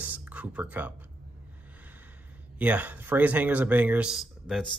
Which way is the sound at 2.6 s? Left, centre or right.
Centre.